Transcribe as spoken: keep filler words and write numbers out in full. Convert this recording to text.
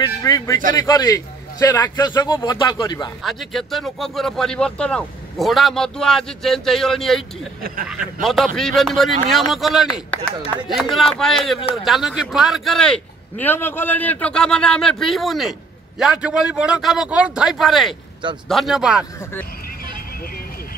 ବିକ୍ରି କରି ସେ ରାକ୍ଷସକୁ ବଧ କରିବା। ଆଜି କେତେ ଲୋକଙ୍କର ପରିବର୍ତ୍ତନ, ଘୋଡ଼ା ମଦୁଆ ଆଜି ଚେଞ୍ଜ ହେଇଗଲେଣି। ଏଇଠି ମଦ ପିଇବେନି ବୋଲି ନିୟମ କଲେଣି। ଇନ୍ଦିରା ପାଇଁ ଜାନକୀ ପାର୍କରେ ନିୟମ କଲେଣି, ଏ ଟୋକା ମାନେ ଆମେ ପିଇବୁନି। ୟାଠୁ ଭଳି ବଡ଼ କାମ କଣ ଥାଇପାରେ? ଧନ୍ୟବାଦ।